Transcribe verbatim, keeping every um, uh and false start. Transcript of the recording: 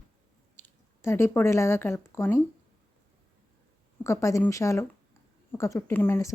తడి పొడిలాగా కలుపుకొని ఒక పది నిమిషాలు, ఒక ఫిఫ్టీన్ మినిట్స్.